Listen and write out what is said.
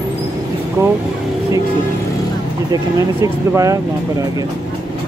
इसको 6, ये देखें मैंने 6 दबाया, वहाँ पर आ गया।